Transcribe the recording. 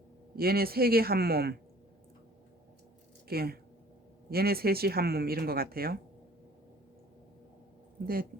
얘네 세 개 한 몸, 이렇게 얘네 셋이 한 몸 이런 것 같아요. 근데.